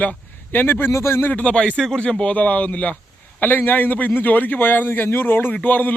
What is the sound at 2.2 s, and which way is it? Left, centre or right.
Speech, left.